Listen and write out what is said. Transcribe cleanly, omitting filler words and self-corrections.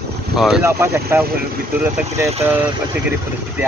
हय. जावपाक शकता भितर आतां कितें आतां कशें कितें परिस्थिती.